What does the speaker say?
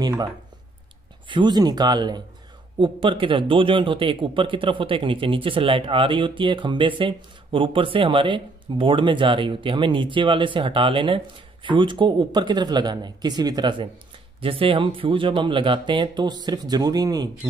Main बात, fuse निकाल लें। ऊपर की तरफ दो जॉइंट होते हैं, एक ऊपर की तरफ होता है, एक नीचे। नीचे से लाइट आ रही होती है खंबे से और ऊपर से हमारे बोर्ड में जा रही होती है। हमें नीचे वाले से हटा लेना है, फ्यूज को ऊपर की तरफ लगाना है किसी भी तरह से। जैसे हम फ्यूज जब हम लगाते हैं तो सिर्फ जरूरी नहीं।